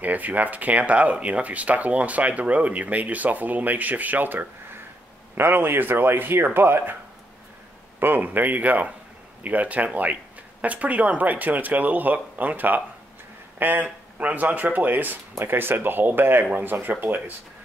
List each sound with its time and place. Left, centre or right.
0.0 s speech: right
8.0 s speech: right